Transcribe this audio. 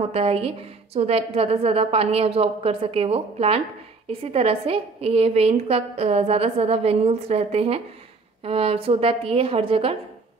होता है ये, सो that ज़्यादा से ज़्यादा पानी एब्जॉर्ब कर सके वो प्लांट। इसी तरह से ये वेन का ज़्यादा से ज़्यादा वेन्यूल्स रहते हैं, सो that ये हर जगह।